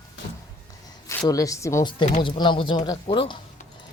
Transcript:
চলে এসেছি মুছতে, মুছবো না মুছবো না করেও।